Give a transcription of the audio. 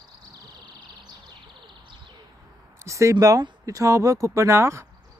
Ist den Baum, die Taube, guck mal nach.